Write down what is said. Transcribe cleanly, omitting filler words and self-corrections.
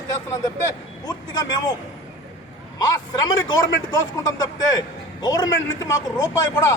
చేస్తున్నాం తప్పితే పూర్తిగా మేము మా శ్రమని గవర్నమెంట్ దోసుకుంటాం తప్పితే గవర్నమెంట్ నుంచి మాకు రూపాయి కూడా.